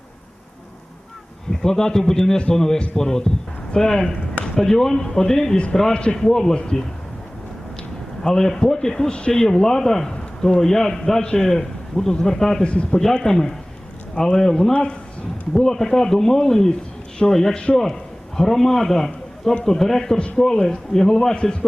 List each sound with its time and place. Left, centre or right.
1.5 s a man's voice: centre
6.1 s a man's voice: centre
8.2 s a man's voice: centre
12.6 s speech: left
13.0 s a man's voice: centre